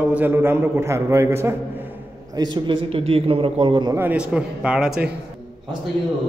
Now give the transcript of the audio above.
उज्यालो राम्रो कोठाहरू रहेको छ। इच्छुकले चाहिँ त्यो दिएको नम्बरमा कल गर्नु होला। अनि यसको भाडा चाहिँ हस् त यो।